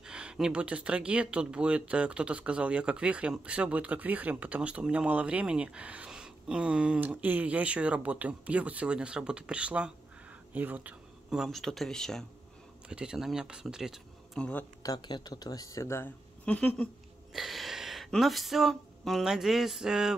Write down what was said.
Не будьте строги, тут будет, кто-то сказал, я как вихрем. Все будет как вихрем, потому что у меня мало времени. И я еще и работаю. Я вот сегодня с работы пришла, и вот вам что-то вещаю. Хотите на меня посмотреть? Вот так я тут восседаю. Ну все, надеюсь,